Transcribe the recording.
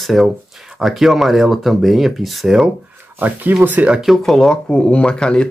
Aqui o amarelo também é pincel. Aqui eu coloco uma caneta.